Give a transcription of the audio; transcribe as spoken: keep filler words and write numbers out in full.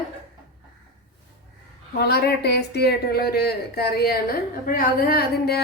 വളരെ ടേസ്റ്റി ആയിട്ടുള്ള ഒരു കറിയാണ്. അപ്പോൾ അത് അതിന്റെ.